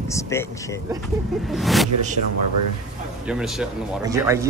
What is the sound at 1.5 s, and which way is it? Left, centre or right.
Speech, centre.